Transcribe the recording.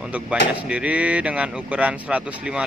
Untuk bannya sendiri dengan ukuran 155